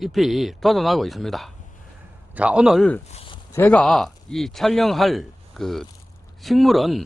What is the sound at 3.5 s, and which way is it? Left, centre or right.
A man's voice, centre.